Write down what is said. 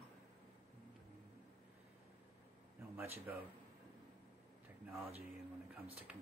Know much about technology and when it comes to